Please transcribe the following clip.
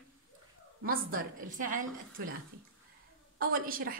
مصدر الفعل الثلاثي. أول إشي رح.